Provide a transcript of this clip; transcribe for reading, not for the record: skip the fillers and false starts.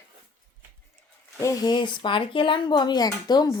এ হে, sparkle আনবো আমি একদম।